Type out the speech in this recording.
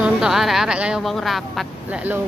Untuk arek-arek kaya wong rapat lek.